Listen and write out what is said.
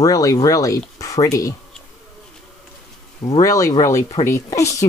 Really, really pretty. Really, really pretty. Thank you.